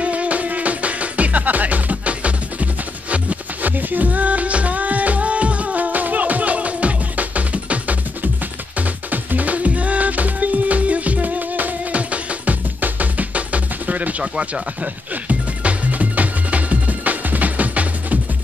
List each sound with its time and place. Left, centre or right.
0.0 s music: right